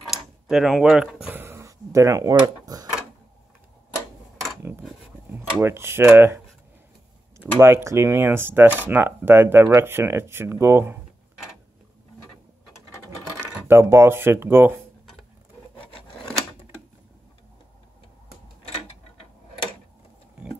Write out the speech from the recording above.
Didn't work. Didn't work. Which likely means that's not the direction it should go. The ball should go.